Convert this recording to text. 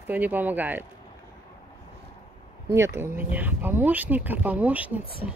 Кто не помогает. Нет у меня помощника, помощницы.